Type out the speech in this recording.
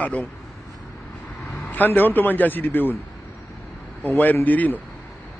Ɗon. Hannde honto Mandiang Sidibé woni? On wayrondirino.